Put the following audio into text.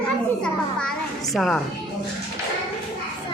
तिचा पप्पा आलाय. 6.